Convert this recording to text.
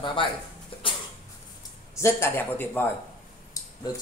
Vậy rất là đẹp và tuyệt vời. Được.